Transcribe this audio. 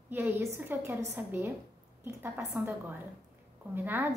E é isso que eu quero saber, o que que tá passando agora. Combinado?